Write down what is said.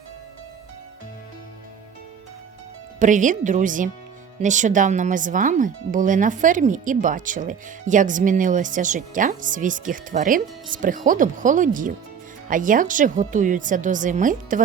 Привіт, друзі! Нещодавно ми з вами були на фермі і бачили, як змінилося життя свійських тварин з приходом холодів. А як же готуються до зими тварини?